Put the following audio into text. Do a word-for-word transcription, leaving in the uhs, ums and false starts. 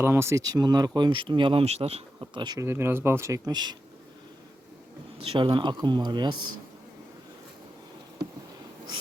Yalaması için bunları koymuştum. Yalamışlar. Hatta şurada biraz bal çekmiş. Dışarıdan akım var biraz.